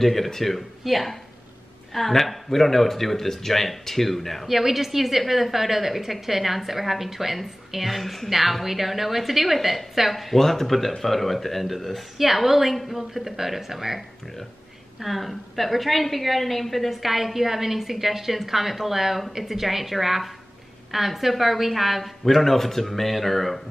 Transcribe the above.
Did get a 2. Yeah. Now, we don't know what to do with this giant 2 now. Yeah, we just used it for the photo that we took to announce that we're having twins, and now we don't know what to do with it. So we'll have to put that photo at the end of this. Yeah, we'll put the photo somewhere. Yeah. But we're trying to figure out a name for this guy. If you have any suggestions, comment below. It's a giant giraffe. So far we have... We don't know if it's a man or a